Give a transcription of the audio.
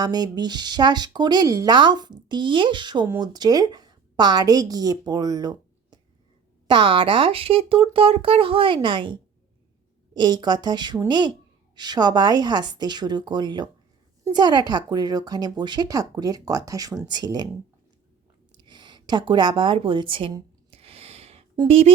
নামে বিশ্বাস করে লাফ দিয়ে সমুদ্রের পাড়ে গিয়ে পড়ল। তারা সেতুর দরকার হয় নাই। এই কথা শুনে সবাই হাসতে শুরু করল, যারা ঠাকুরের ওখানে বসে ঠাকুরের কথা শুনছিলেন। ঠাকুর আবার বলছেন,